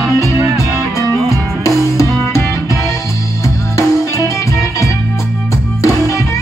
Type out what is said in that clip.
(no speech)